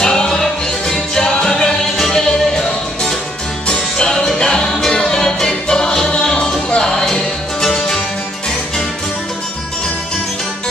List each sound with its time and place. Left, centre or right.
0.0 s music: centre